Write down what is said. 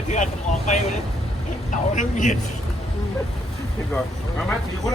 เทือนออกไปเลย เต่าทั้งมีด มามาถือคน